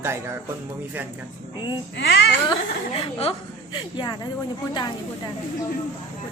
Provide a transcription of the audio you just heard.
ໄກ່ກັບຄົນບໍ່ມີແຟນກັນ. โอ้ อย่านะทุกคน อย่าพูดดัง อย่าพูดดัง อย่าพูด